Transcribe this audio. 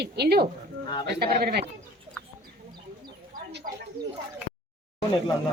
ઇન્દુ, રસ્તા પર.